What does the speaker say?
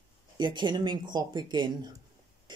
Jeg kender min krop igen.